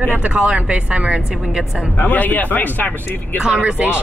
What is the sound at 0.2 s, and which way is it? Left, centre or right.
A woman's voice, right.